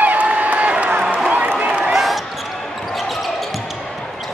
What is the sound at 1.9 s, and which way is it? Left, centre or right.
Basketball bounce, centre.